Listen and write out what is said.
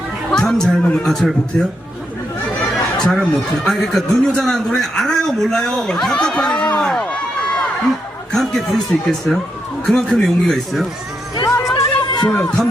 담 잘 넘어, 아, 잘 못해요? 잘은 못해요. 아, 그러니까 눈효자라는 노래 알아요, 몰라요? 답답하네, 정말. 함께 부를 수 있겠어요? 그만큼의 용기가 있어요? 좋아요. 담.